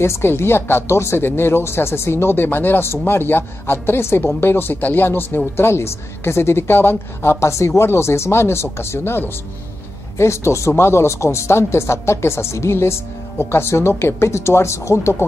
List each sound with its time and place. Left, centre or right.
0.0 s a woman's voice: left